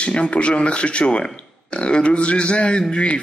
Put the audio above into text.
Поживних речовин. Розрізняють дві